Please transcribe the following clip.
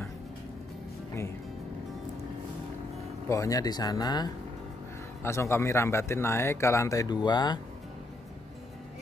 Nih, pohonnya di sana. Langsung kami rambatin naik ke lantai 2.